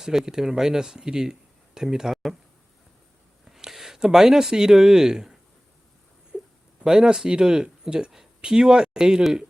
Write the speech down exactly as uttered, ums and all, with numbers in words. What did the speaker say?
있기 때문에 마이너스 일이 됩니다. 마이너스 일을 마이너스 일을 이제 b와 a를.